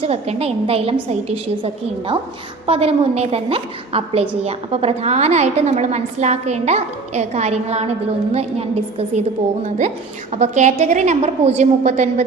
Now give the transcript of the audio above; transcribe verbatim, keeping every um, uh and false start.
വെക്കേണ്ട, എന്തായാലും സൈറ്റ് ഇഷ്യൂസൊക്കെ ഉണ്ടാവും. അപ്പോൾ അതിന് മുന്നേ തന്നെ അപ്ലൈ ചെയ്യാം. അപ്പോൾ പ്രധാനമായിട്ട് നമ്മൾ മനസ്സിലാക്കേണ്ട ഏഹ്, കാര്യങ്ങളാണ് ഇതിലൊന്ന് ഞാൻ ഡിസ്കസ് ചെയ്ത് പോകുന്നത്. അപ്പോൾ കാറ്റഗറി നമ്പർ പൂജ്യം മുപ്പത്തൊൻപത്.